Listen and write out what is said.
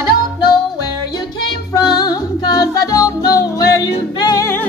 I don't know where you came from, 'cause I don't know where you've been.